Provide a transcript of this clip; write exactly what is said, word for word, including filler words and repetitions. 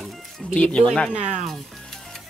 บีบด้วยมะนาว